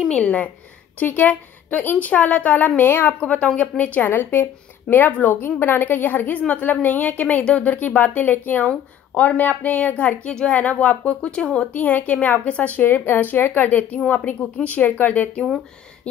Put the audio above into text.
मिलना है, ठीक है। तो इंशाअल्लाह ताला मैं आपको बताऊंगी अपने चैनल पे। मेरा व्लॉगिंग बनाने का ये हरगिज़ मतलब नहीं है कि मैं इधर उधर की बातें लेके आऊँ और मैं अपने घर की जो है ना वो आपको कुछ होती हैं कि मैं आपके साथ शेयर कर देती हूँ, अपनी कुकिंग शेयर कर देती हूँ।